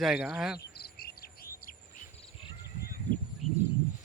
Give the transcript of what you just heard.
জায়গা, হ্যাঁ।